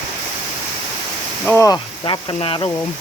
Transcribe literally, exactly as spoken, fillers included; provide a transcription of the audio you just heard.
โอ้จับขนาดครับผม